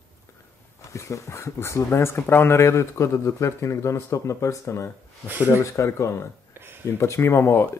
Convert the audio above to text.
Mislim, v slovenskem pravnem redu je tako, da dokler ti nekdo ne stopi na prste, ne, lahko delaš karkoli, ne. In pač mi imamo.